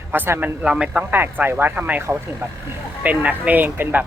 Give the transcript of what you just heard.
เพราะฉะนั้นเราไม่ต้องแปลกใจว่าทำไมเขาถึงแบบเป็นนักเลงเป็นแบบ